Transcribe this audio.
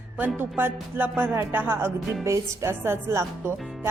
पण तुपातला पराठा हा अगदी बेस्ट असाच लागतो.